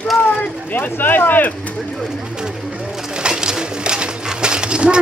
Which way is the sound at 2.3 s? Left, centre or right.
Centre.